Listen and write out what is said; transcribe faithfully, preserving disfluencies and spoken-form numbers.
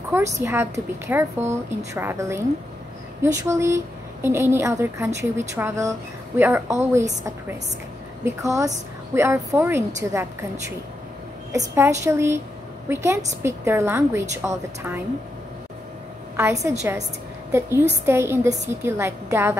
Course, you have to be careful in traveling. Usually, in any other country we travel, we are always at risk because we are foreign to that country. Especially, we can't speak their language all the time. I suggest that you stay in the city like Davao.